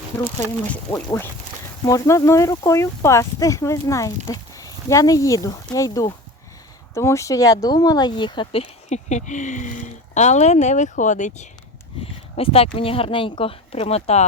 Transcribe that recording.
Рухаємось. Ой-ой. Можна одною рукою впасти, ви знаєте. Я не їду, я йду. Тому що я думала їхати, але не виходить. Ось так мені гарненько примотали.